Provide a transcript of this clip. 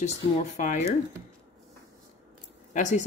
Just more fire. I see.